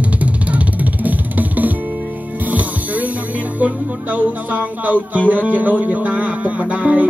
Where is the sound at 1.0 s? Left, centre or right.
Right.